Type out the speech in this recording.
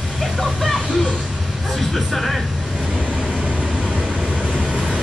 Qu'est-ce qu'on fait? Si je le savais.